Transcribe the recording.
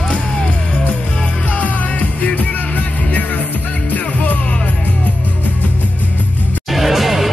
If you do not like it, you're a sector boy.